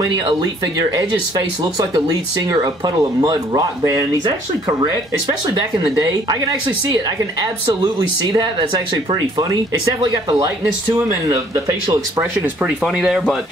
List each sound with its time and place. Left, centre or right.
1.6 s speech: right
6.2 s speech: right
11.3 s speech: right
12.6 s speech: centre